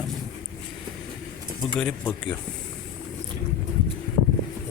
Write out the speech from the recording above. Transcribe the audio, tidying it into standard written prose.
Bu garip bakıyor.